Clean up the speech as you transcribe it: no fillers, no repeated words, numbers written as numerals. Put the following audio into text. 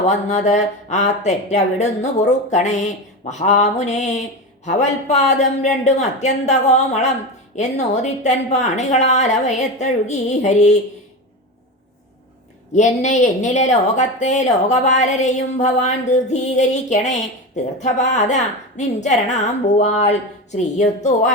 വന്നത് ആ തെറ്റവിടുന്നു പൊറുക്കണേ മഹാമുനേ. ഭവൽപാദം രണ്ടും അത്യന്ത കോമളം എന്നോദിത്തൻ പാണികളാൽ അവയെ തഴുകീ ഹരി. എന്നെ എന്നിലെ ലോകത്തെ ലോകപാലരെയും ഭവാൻ തീർത്ഥീകരിക്കണേ തീർത്ഥപാദ നിൻ ചരണാംബുവാൽ. ശ്രീയുത്തു.